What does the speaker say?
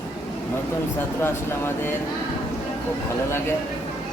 নতুন ছাত্র আসলে আমাদের খুব ভালো লাগে।